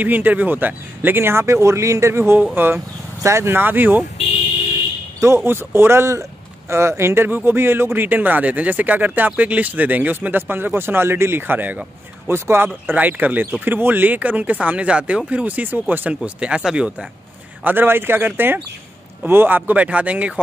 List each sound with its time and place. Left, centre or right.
0.0 s speech: right
5.2 s speech: right
12.3 s speech: right
12.9 s speech: right
16.1 s speech: centre
17.6 s speech: right